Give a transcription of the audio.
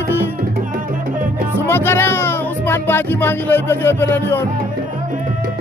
Suma grand Ousmane Badji, maa ngi lay bëggee beneen yoon.